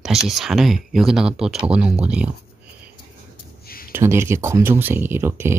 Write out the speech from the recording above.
다시 4를 여기다가 또 적어 놓은 거네요. 저 근데 이렇게 검정색이 이렇게.